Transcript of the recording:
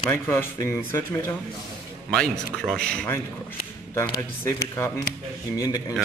Mind Crush wegen dem Search Meter. Mind Crush. Mind Crush. Dann halt die Staple-Karten, die mir in Deck eigentlich.